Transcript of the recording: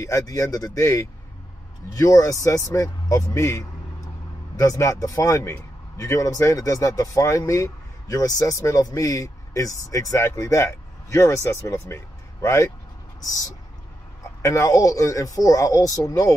At the end of the day, your assessment of me does not define me. You get what I'm saying? It does not define me. Your assessment of me is exactly that. Your assessment of me, right? And four, I also know.